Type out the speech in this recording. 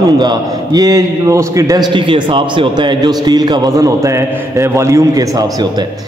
लूँगा। ये उसकी डेंसिटी के हिसाब से होता है, जो स्टील का वज़न होता है वॉल्यूम के हिसाब से होता है।